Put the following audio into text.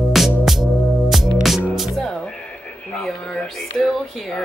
So, we are still here.